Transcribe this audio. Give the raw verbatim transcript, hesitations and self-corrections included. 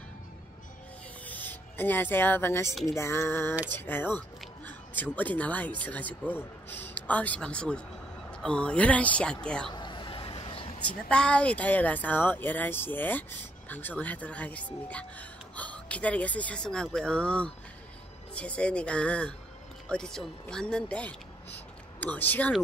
안녕하세요. 반갑습니다. 제가요, 지금 어디 나와 있어가지고 아홉 시 방송을 어, 열한 시에 할게요. 집에 빨리 달려가서 열한 시에 방송을 하도록 하겠습니다. 어, 기다리게 해서 죄송하고요. 재세연이가 어디 좀 왔는데 어, 시간을